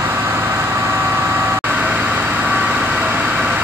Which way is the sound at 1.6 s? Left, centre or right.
Right.